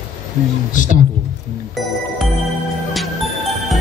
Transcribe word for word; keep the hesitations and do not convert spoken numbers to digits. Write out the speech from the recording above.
Start.